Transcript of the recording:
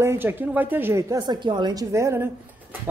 Lente aqui não vai ter jeito. Essa aqui é uma lente velha, né?